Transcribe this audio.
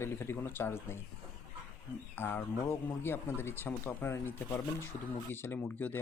Delivery কোনো charge নেই। আর মোরগ মুরগি আপনাদের ইচ্ছা মতো আপনারা নিতে পারবেন, শুধু মুরগি চাইলে মুরগিও দেওয়া।